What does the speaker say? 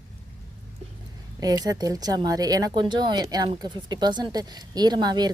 லேசாக தெளித்தா மாதிரி. ஏன்னா கொஞ்சம் நமக்கு 50% ஈரமாகவே.